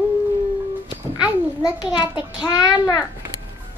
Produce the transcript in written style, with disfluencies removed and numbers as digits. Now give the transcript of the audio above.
I'm looking at the camera.